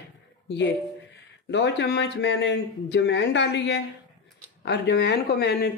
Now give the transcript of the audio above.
ये 2 चम्मच मैंने जमैन डाली है और जमैन को मैंने